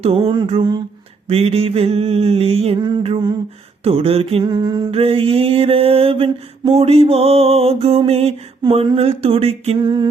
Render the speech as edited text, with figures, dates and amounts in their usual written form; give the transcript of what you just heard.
தோன்றும் விடிவெள்ளி என்றும் தொடர்கின்ற இரவின் முடிவாகுமே. மண்ணில் துடிக்கின்ற.